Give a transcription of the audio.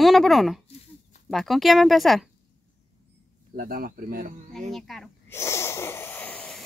Uno por uno. Va, ¿con quién va a empezar? Las damas primero. La niña Caro.